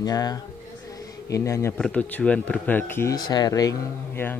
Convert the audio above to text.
Ini hanya bertujuan berbagi, sharing ya.